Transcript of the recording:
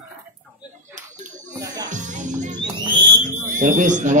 Servis nomor.